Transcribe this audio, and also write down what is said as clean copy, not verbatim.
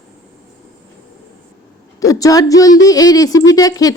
তো চট জলদি এই রেসিপিটা খেতে।